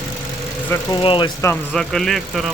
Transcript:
Заховались там за колектором.